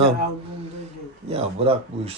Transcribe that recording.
Al bunu da ye. Ya bırak bu işi.